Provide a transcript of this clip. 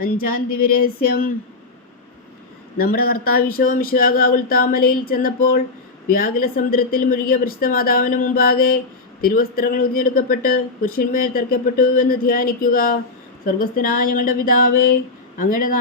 അഞ്ചാം ദിവ്യരഹസ്യം. നമ്മുടെ കർത്താവ് ഈശോ മിശിഹാ ഗാഗുൽത്താമലയിൽ ചെന്നപ്പോൾ വ്യാകുല സമുദ്രത്തിൽ മുഴുകിയ പരിശുദ്ധ മാതാവിന് മുമ്പാകെ തിരുവസ്ത്രങ്ങൾ ഉരിഞ്ഞെടുക്കപ്പെട്ട് കുരിശിന്മേൽ തറയ്ക്കപ്പെട്ടുവെന്ന് ധ്യാനിക്കുക. സ്വർഗസ്ഥനായ ഞങ്ങളുടെ പിതാവേ, അങ്ങയുടെ